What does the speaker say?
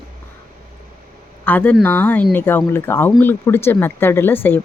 அதை நான் இன்றைக்கி அவங்களுக்கு பிடிச்ச மெத்தடில் செய்ய.